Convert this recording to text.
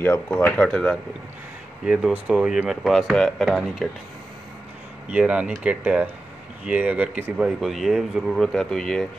आपको 8-8 हज़ार रुपये की। ये दोस्तों, ये मेरे पास है ईरानी किट, ये ईरानी किट है। ये अगर किसी भाई को ये ज़रूरत है तो ये।